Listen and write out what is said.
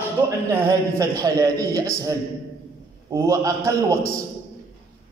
لاحظوا ان هذه في هذه الحالة هذه هي أسهل وأقل وقت.